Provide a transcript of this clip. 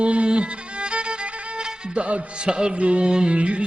Da çarun.